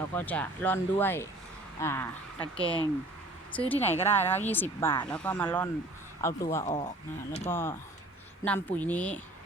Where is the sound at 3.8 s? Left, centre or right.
Centre.